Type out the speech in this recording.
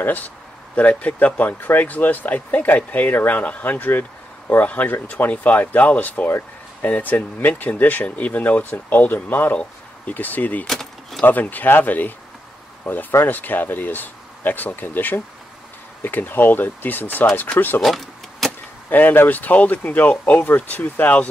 Furnace that I picked up on Craigslist. I think I paid around $100 or $125 for it, and it's in mint condition even though it's an older model. You can see the oven cavity, or the furnace cavity, is excellent condition. It can hold a decent sized crucible, and I was told it can go over 2,000